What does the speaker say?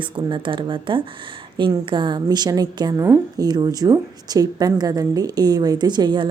చేసుకున్న తర్వాత ఇంకా మిషన్ ఎక్కాను ఈరోజు. చెప్పాను కదండి, ఏవైతే చేయాలి.